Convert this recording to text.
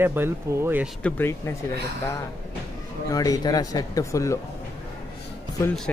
Bulb ಎಷ್ಟು brightness ಇದೆ ಗೊತ್ತಾ? ನೋಡಿ, ಈ ಥರ set full.